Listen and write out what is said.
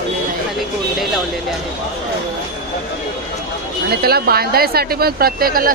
खाली गोंडे लावलेले आहेत. आणि त्याला बांधायसाठी पण प्रत्येकाला.